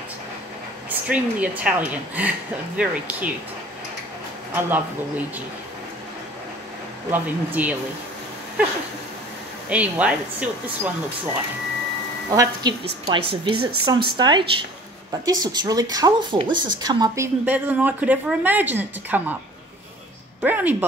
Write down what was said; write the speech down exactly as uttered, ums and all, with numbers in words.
Extremely Italian. Very cute. I love Luigi. Love him dearly. Anyway, let's see what this one looks like. I'll have to give this place a visit some stage. But this looks really colourful. This has come up even better than I could ever imagine it to come up. Brownie